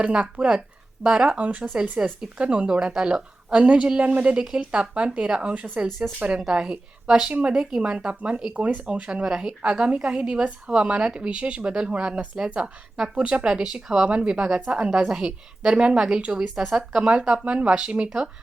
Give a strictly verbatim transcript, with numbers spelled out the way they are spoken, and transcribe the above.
नागपुरात बारा अंश सेल्सिअस इतकं नोंदवण्यात आलं. अन्य जिल्ह्यांमध्ये देखील तापमान तेरा अंश सेल्सिअसपर्यंत आहे. वाशिममध्ये किमान तापमान एकोणीस अंशांवर आहे. आगामी काही दिवस हवामानात विशेष बदल होणार नसल्याचा नागपूरच्या प्रादेशिक हवामान विभागाचा अंदाज आहे. दरम्यान मागील चोवीस तासात कमाल तापमान वाशिम इथं.